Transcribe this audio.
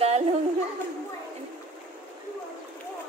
Tagalog.